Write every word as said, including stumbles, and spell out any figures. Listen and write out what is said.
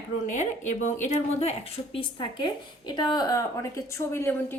অ্যাপ্রনের এবং এটার মধ্যে একশো পিস থাকে। এটা অনেকে ছবি লেমনটি।